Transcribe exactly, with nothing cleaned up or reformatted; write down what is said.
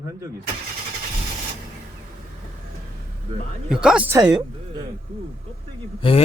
한 적이 있어요. 이거 가스차예요? 네. 그 껍데기. 에?